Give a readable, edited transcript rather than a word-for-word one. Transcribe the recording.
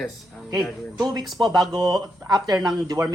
Ang gagawin. Okay, 2 weeks po bago after ng deworming.